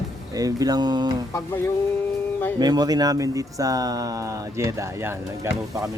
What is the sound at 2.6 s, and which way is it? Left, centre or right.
Speech, centre.